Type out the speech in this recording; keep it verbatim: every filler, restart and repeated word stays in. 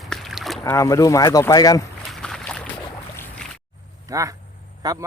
อ่ามาดูหมายต่อไปกัน นะครับ.